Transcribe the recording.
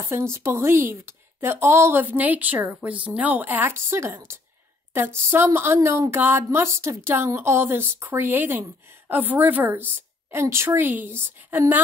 Athens believed that all of nature was no accident, that some unknown god must have done all this creating of rivers and trees and